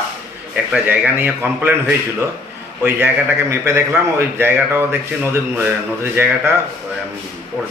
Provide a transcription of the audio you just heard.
একটা জায়গা নিয়ে কমপ্লেন হয়েছিল, ওই জায়গাটাকে মেপে দেখলাম, ওই জায়গাটাও দেখছি নদীর জায়গাটা ওর।